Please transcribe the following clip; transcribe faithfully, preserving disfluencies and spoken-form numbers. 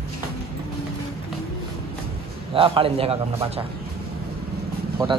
હા, ફાડીને દેખા તમને પાછા ફોટા.